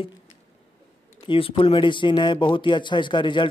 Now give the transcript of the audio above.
Useful medicine है, बहुत ही अच्छा इसका रिजल्ट।